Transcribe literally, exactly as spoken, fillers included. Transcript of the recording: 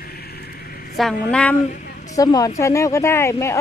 สั่งนามสมอนชาแนลก็ได้แม่.